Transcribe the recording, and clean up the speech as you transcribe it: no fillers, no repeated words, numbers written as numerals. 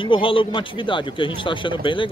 Domingo rola alguma atividade, o que a gente tá achando bem legal.